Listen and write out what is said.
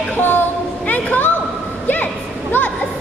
Cold and cold, yet not a